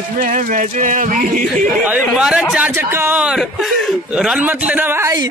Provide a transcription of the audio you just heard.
Match में है अभी। अभी मारा 4 चक्का और रन मत लेना भाई।